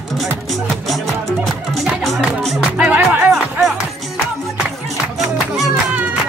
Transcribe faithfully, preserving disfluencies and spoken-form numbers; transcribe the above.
Aywa, aywa, aywa, aywa.